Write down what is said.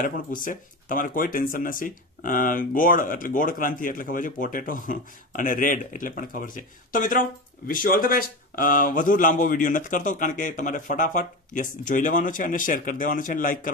પણ પૂછશે, તમારે કોઈ ટેન્શન નથી. ગોળ એટલે ગોળ ક્રાંતિ એટલે ખબર છે, પોટેટો અને રેડ એટલે પણ ખબર છે. તો મિત્રો, wish you all the best. વધુ લાંબો વિડીયો નથી કરતો, કારણ કે તમારે ફટાફટ યસ જોઈ લેવાનો છે અને શેર કરી દેવાનો છે અને લાઈક.